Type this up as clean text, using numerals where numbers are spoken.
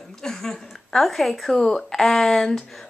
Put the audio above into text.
Okay, cool. And